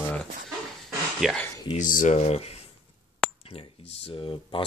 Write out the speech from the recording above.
Yeah, he's